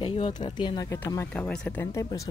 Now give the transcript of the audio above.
Hay otra tienda que está marcada de 70 y por eso.